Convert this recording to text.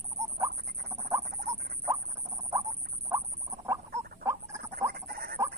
(no speech)